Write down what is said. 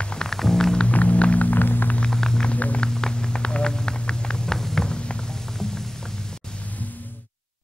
Okay.